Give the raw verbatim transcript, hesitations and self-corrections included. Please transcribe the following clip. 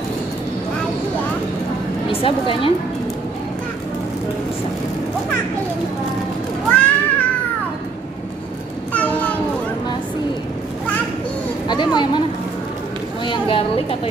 Lagi ya. Bisa bukanya? Bisa. Bukain. Wow. Wow, nasi. Lagi. Ada mau yang mana? Mau yang garlic atau